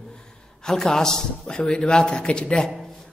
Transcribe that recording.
Halkaas waxa weye dhibaata ka jidha.